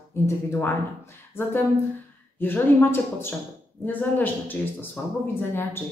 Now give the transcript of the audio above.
indywidualnie. Zatem, jeżeli macie potrzeby, niezależnie czy jest to słabowidzenie, czy